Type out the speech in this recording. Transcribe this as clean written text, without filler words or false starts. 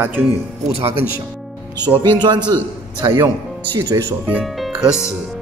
均匀，误差更小。锁边装置采用气嘴锁边，可使。